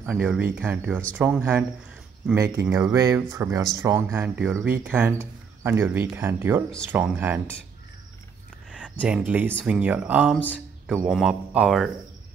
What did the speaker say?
And your weak hand to your strong hand, making a wave from your strong hand to your weak hand and your weak hand to your strong hand. Gently swing your arms to warm up our